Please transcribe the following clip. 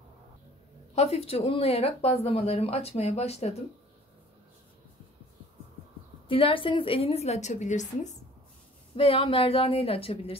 Hafifçe unlayarak bazlamalarımı açmaya başladım. Dilerseniz elinizle açabilirsiniz veya merdane ile açabilirsiniz.